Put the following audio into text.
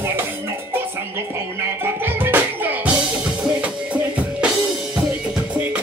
No, bust and go pound off a pound the finger. Quick, quick, quick, quick, quick.